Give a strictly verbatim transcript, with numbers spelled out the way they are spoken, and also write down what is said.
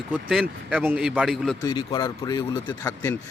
করতেন এবং এই বাড়িগুলো তৈরি করার পরে এগুলোতে থাকতেন।